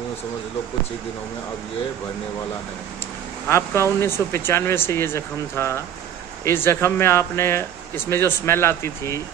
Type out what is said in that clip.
समझ लो कुछ ही दिनों में अब ये भरने वाला है। आपका 1995 से ये ज़ख्म था। इस ज़ख्म में आपने इसमें जो स्मेल आती थी।